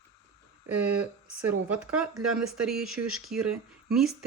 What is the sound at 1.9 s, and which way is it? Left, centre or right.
Speech, centre.